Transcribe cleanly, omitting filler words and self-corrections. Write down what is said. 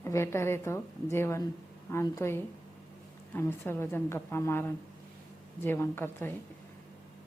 Waiter येतो, जेवण आणतोय. आम्ही सर्वजण गप्पा मारून जेवण करतोय.